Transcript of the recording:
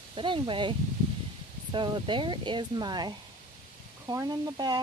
But anyway, so there is my corn in the back.